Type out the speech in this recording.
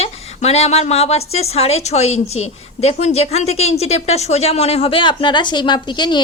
মানে আমার মাপ আসছে 6.5 ইঞ্চি। দেখুন, যেখান থেকে ইঞ্চি টেপটা সোজা মনে হবে আপনারা সেই মাপটিকে নিয়ে।